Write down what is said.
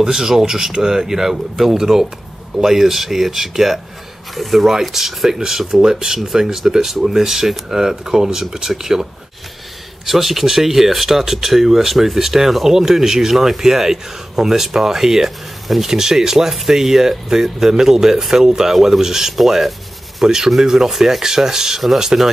This is all just, you know, building up layers here to get the right thickness of the lips and things, the bits that were missing, the corners in particular. So as you can see here, I've started to smooth this down. All I'm doing is using IPA on this part here, and you can see it's left the middle bit filled there where there was a split, but it's removing off the excess, and that's the nice